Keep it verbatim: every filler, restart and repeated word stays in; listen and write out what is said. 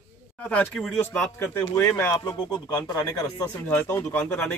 आज की वीडियो समाप्त करते हुए मैं आप लोगों को दुकान पर आने का रास्ता समझा देता हूँ। दुकान पर आने।